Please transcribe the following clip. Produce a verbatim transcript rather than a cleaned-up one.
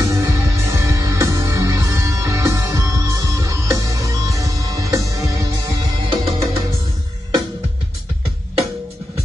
(no speech)